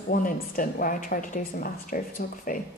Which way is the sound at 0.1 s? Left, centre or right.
Left.